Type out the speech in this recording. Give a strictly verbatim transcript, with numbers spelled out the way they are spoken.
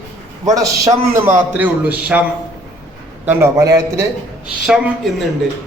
ഇവിടെ ഷം എന്ന് മാത്രമേ ഉള്ളൂ. ഷം കണ്ടോ, മലയാളത്തില് ഷം എന്നുണ്ട്.